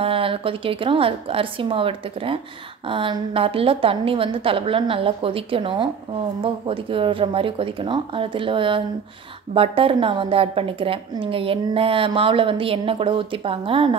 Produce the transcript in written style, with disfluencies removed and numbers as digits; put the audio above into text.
கொதிக்க வைக்கிறோம். அதுக்கு அரிசி மாவு எடுத்துக்கிறேன். நல்லா தண்ணி வந்து தளபளன்னு நல்லா கொதிக்கணும். ரொம்ப கொதிக்க விடுற மாதிரி கொதிக்கணும். அதில் பட்டர் நான் வந்து ஆட் பண்ணிக்கிறேன். நீங்கள் எண்ணெய் மாவில் வந்து எண்ணெய் கூட ஊற்றிப்பாங்க.